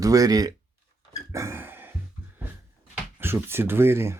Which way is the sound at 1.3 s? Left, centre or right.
Right.